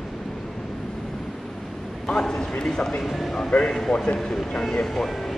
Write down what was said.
Art is really something very important to Changi Airport.